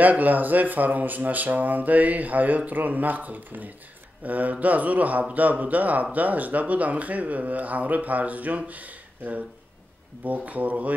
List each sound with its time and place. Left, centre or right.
0.0 s speech: right